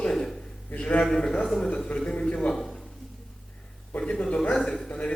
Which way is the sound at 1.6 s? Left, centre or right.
Centre.